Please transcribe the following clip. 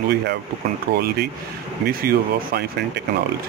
We have to control the misuse of science and technology.